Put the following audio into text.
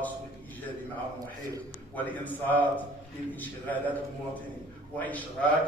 الإيجابي مع المحيط والإنصات للانشغالات المواطنين وإشراك.